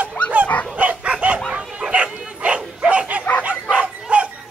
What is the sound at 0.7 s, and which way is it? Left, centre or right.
Dog, right.